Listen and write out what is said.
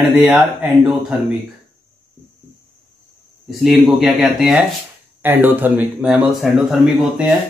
And they are endothermic, इसलिए इनको क्या कहते हैं? Endothermic. Mammals endothermic होते हैं।